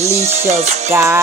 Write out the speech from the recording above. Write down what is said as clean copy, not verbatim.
Delicious, guys.